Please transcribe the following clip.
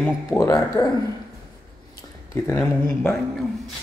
Vamos por acá. Aquí tenemos un baño.